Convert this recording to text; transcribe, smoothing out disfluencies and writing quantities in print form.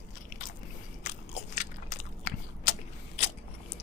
(no speech)